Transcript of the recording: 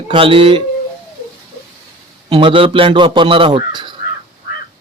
खाली mother plant वापरणार आहोत.